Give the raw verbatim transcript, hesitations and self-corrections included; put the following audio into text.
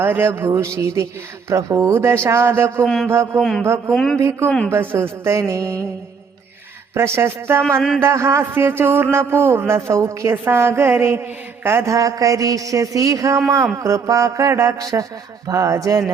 ഭൂഷിതേ പ്രഭൂതശാദ കുംഭ കുംഭ കുംഭി കുംഭസുസ്തനേ പ്രശസ്തമന്ദഹാസ്യചൂർണപൂർണ സൗഖ്യസാഗരേ കഥാ കരിഷ്യസീഹ മാം കൃപാകടാക്ഷ ഭാജനം.